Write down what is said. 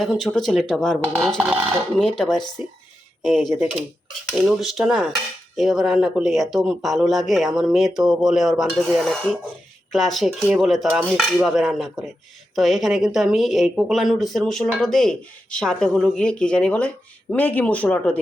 এখন ছোটো ছেলেরটা বাড়বো, বড় ছেলে মেয়েরটা বাড়ছি। এই যে দেখেন, এই নুডলসটা না এভাবে রান্না করলে এত ভালো লাগে। আমার মেয়ে তো বলে, ওর বান্ধবীরা নাকি ক্লাসে খেয়ে বলে তোর আম্মু কীভাবে রান্না করে। তো এখানে কিন্তু আমি এই কোকোলা নুডলসের মশলাটা দিই, সাথে হলো গিয়ে কী জানি বলে ম্যাগি মশলাটা দিই।